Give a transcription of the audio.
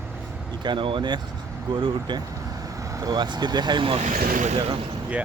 এখানে অনেক গরু উঠে। তো আজকে দেখাইমু আমি গরু বাজার গিয়া।